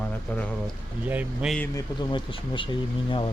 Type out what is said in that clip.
Мене перегородки. Ми її не подумайте, що ми ще її міняли.